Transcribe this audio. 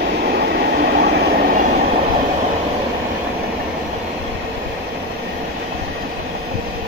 (no speech)